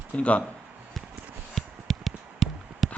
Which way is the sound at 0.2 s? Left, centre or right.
Left.